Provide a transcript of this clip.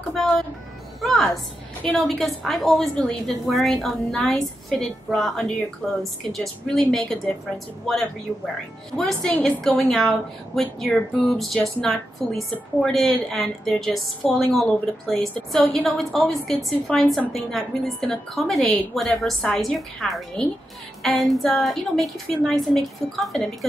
About bras, you know, because I've always believed that wearing a nice fitted bra under your clothes can just really make a difference with whatever you're wearing. The worst thing is going out with your boobs just not fully supported and they're just falling all over the place. So, you know, it's always good to find something that really is going to accommodate whatever size you're carrying and, you know, make you feel nice and make you feel confident. Because